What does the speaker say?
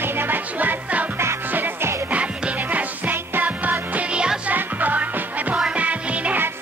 But she was so fat, should have stayed in Pasadena, 'cause she sank the boat to the ocean floor. My poor Madalena had.